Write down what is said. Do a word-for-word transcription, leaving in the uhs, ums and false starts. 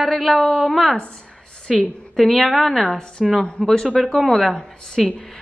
¿Arreglado más? Sí. ¿Tenía ganas? No. ¿Voy súper cómoda? Sí.